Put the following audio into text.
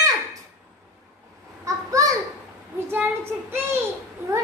അപ്പോൾ വിചാരിച്ചിട്ട്.